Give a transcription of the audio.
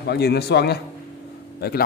Bác nhìn nó xoang nhá. Đấy, cái.